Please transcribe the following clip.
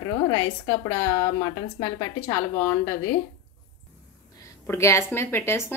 రైస్కి అప్పుడు ఆ మటన్ స్మెల్ పట్టి చాలా బాగుంటుంది. ఇప్పుడు గ్యాస్ మీద పెట్టేసుకుని.